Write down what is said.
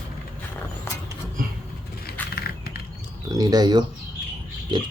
ตัวนี้ได้อยู่